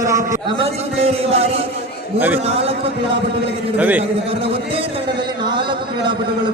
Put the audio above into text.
Emerging player ಈ ಬಾರಿ ಮೂರು ನಾಲ್ಕು ಕ್ರೀಡಾಪಟುಗಳಿಗೆ ನೀಡಬೇಕಾಗಿದೆ. ಕಾರಣ ಒಂದೇ ತಂಡದಲ್ಲಿ ನಾಲ್ಕು ಕ್ರೀಡಾಪಟುಗಳು.